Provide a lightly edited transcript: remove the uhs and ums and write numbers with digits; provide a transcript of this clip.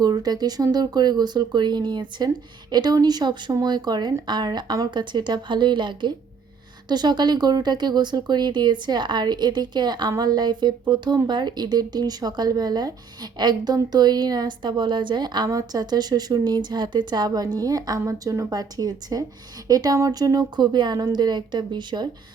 গরুটাকে সুন্দর করে গোসল করিয়ে নিয়েছেন। এটা উনি সব সময় করেন আর আমার কাছে এটা ভালোই লাগে। তো সকালে গরুটাকে গোসল করিয়ে দিয়েছে। আর এদিকে আমার লাইফে প্রথমবার ঈদের দিন সকালবেলায় একদম তৈরি নাস্তা বলা যায়, আমার চাচা শ্বশুর নিজ হাতে চা বানিয়ে আমার জন্য পাঠিয়েছে। এটা আমার জন্য খুবই আনন্দের একটা বিষয়।